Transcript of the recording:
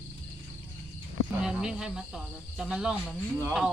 มันไม่ให้มาต่อเลยแต่มันร่องเหมือนต่อ